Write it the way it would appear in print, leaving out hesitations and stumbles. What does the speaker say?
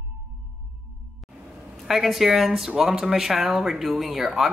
Hi Cancerians! Welcome to my channel. We're doing your